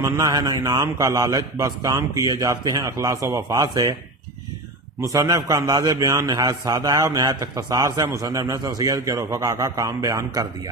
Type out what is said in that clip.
तमन्ना है न इनाम का लालच, बस काम किए जाते हैं अखलास व वफा से। मुसन्निफ़ का अंदाज़ बयान नहायत सादा है और नहायत इख्तिसार से मुसन्निफ़ ने सर सैयद के रुफ़क़ा का काम बयान कर दिया।